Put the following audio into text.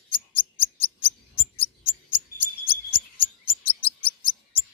(no speech)